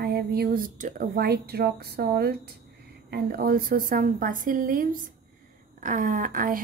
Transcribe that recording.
I have used white rock salt and also some basil leaves. I